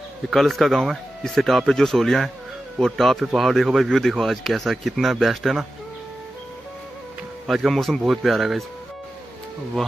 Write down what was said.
ये कलस का गांव है, इससे टॉप पे जो सोलियाँ हैं और टॉप पे पहाड़ देखो भाई, व्यू देखो आज कैसा कितना बेस्ट है ना। आज का मौसम बहुत प्यारा है गाइस।